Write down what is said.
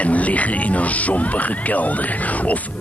En liggen in een zompige kelder of